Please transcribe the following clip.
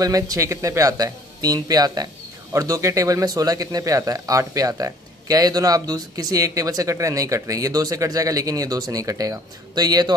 में 6 कितने पे आता है, 3 पे आता है, और 2 के टेबल में 16 कितने पे आता है, 8 पे आता है। क्या ये दोनों आप किसी एक टेबल से कट रहे हैं? नहीं कट रहे। ये 2 से कट जाएगा लेकिन ये 2 से नहीं कटेगा। तो ये तो।